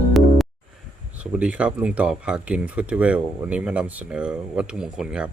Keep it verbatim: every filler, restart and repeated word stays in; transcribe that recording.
สวัสดีครับ ลุงต่อพากินฟุตเวล วันนี้มานำเสนอวัตถุมงคลครับ